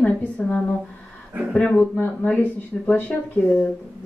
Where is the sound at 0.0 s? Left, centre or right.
Left.